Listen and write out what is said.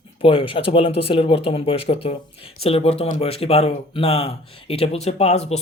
বয়স। আচ্ছা বলেন তো ছেলের বর্তমান বয়স কত? ছেলের বর্তমান বয়স কি 12? না, এটা বলছে 5 বছর।